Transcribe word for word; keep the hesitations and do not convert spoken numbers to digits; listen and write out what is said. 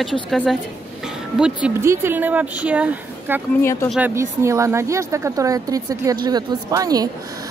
Хочу сказать, будьте бдительны вообще, как мне тоже объяснила Надежда, которая тридцать лет живет в Испании.